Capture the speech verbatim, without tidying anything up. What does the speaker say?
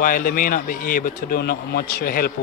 While they may not be able to do not much to help.